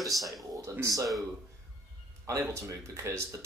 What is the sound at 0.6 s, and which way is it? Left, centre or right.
Speech, right.